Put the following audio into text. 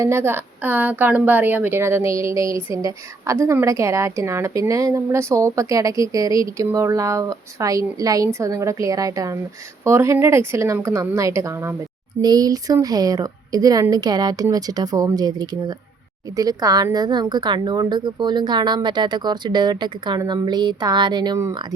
തന്നെ കാണുമ്പോൾ അറിയാൻ പറ്റും അത് നെയിൽസിന്റെ അത് നമ്മുടെ കെരാറ്റിനാണ്. പിന്നെ നമ്മൾ സോപ്പൊക്കെ ഇടയ്ക്ക് കയറി ഇരിക്കുമ്പോൾ ഉള്ള ഫൈൻ ലൈൻസ് ഒന്നും കൂടെ ക്ലിയർ ആയിട്ട് കാണുന്നു. 400x നമുക്ക് നന്നായിട്ട് കാണാൻ പറ്റും. നെയിൽസും ഹെയറും ഇത് രണ്ടും കെരാറ്റിൻ വെച്ചിട്ടാണ് ഫോം ചെയ്തിരിക്കുന്നത്. ഇതിൽ കാണുന്നത് നമുക്ക് കണ്ണുകൊണ്ട് പോലും കാണാൻ പറ്റാത്ത കുറച്ച് ഡേർട്ടൊക്കെ കാണും. നമ്മൾ ഈ താരനും.